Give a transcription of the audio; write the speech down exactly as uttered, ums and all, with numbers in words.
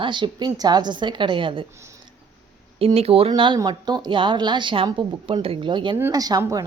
Shipping சார்ஜஸே கிடையாது. இன்றைக்கி ஒரு நாள் மட்டும் யாரெல்லாம் ஷாம்பு புக் பண்ணுறீங்களோ, என்ன ஷாம்பு.